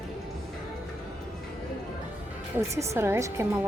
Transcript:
Оці сережки.